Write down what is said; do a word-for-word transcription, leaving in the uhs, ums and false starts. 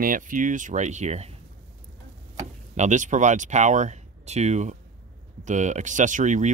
Amp fuse right here. Now this provides power to the accessory relay.